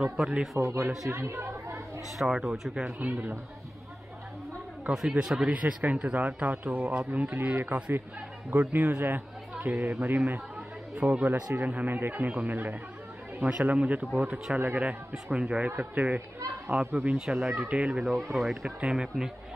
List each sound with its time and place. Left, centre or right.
0.2 s speech: centre
0.6 s speech: right
2.1 s speech: centre
3.0 s a man's voice: right
5.1 s speech: centre
5.5 s a man's voice: right
15.3 s a man's voice: centre
17.2 s speech: centre
17.6 s a man's voice: centre
18.0 s speech: centre